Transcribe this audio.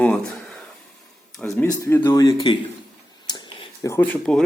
От. А зміст відео який? Я хочу поговорити.